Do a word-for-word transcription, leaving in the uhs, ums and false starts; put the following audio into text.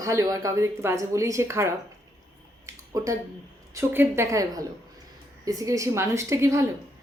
ভালো আর কাউকে দেখতে বাজে বলেই সে খারাপ, ওটা চোখের দেখায় ভালো। বেসিক্যালি সেই মানুষটা কি ভালো?